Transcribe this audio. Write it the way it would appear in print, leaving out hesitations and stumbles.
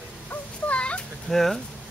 Opa. Ne?